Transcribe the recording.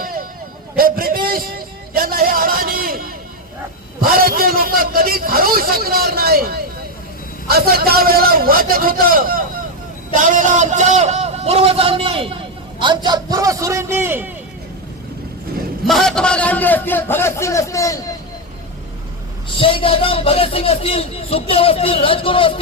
हे ब्रिटिश यांना हे अडाणी भारतीय लोक कधीच हरवू शकणार नाही असं ज्या वेळेला वाटत होतं, त्यावेळेला आमच्या पूर्वजांनी, आमच्या पूर्वसुरींनी, महात्मा गांधी असतील, भगतसिंग असतील, शहीद आझम भगतसिंग असतील, सुखदेव असतील, राजगुरू असतील.